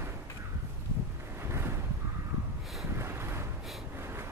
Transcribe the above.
(no speech)